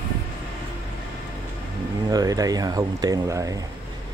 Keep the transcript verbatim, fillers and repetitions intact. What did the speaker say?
Người ở đây hùng tiền lại.